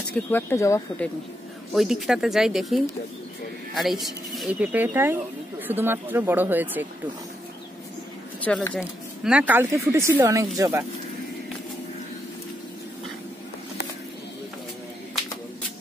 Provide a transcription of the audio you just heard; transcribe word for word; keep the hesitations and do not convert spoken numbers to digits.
আজকে খুব একটা জবা ফোটেনি। ওই দিকটাতে যাই দেখি। আর এই এই পেঁপেটাই শুধুমাত্র বড় হয়েছে একটু। চলো যাই। না, কালকে ফুটেছিল অনেক জবা।